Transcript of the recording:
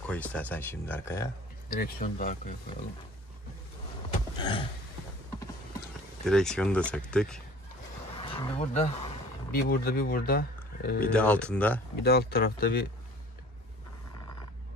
Koy istersen şimdi arkaya. Direksiyonu da arkaya koyalım. Direksiyonu da söktük. Şimdi burada bir burada bir burada. Bir de altında. Bir de alt tarafta bir.